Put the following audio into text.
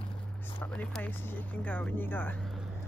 There's not many places you can go when you got.